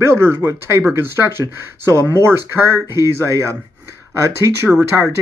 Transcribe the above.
Builders with Tabor Construction. So Morris Kirt, he's a teacher, retired